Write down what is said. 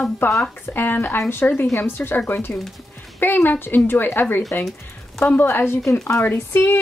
Box, and I'm sure the hamsters are going to very much enjoy everything. Bumble, as you can already see,